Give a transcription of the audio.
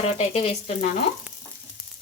రోటి అయితే వేస్తున్నాను.